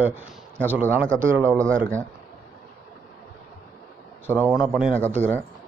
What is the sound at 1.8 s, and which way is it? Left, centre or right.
Speech, right.